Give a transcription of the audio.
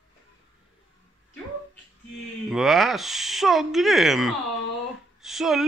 Duktig! Va? Så grym! Ja. Så.